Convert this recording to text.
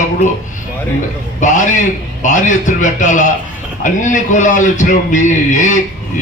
అప్పుడు భారీ భారీ ఎత్తున పెట్టాలా. అన్ని కులాలు వచ్చినప్పుడు మీ ఏ